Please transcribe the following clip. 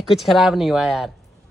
कुछ खराब नहीं हुआ यार।